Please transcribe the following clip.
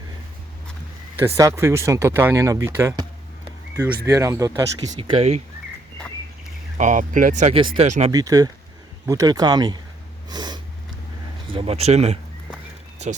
Te sakwy już są totalnie nabite. Tu już zbieram do taszki z Ikei. A plecak jest też nabity butelkami. Zobaczymy, co.